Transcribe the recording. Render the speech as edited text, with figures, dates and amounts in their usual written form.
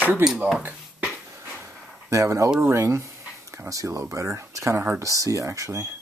True beadlock. They have an outer ring. Kind of see a little better. It's kind of hard to see actually.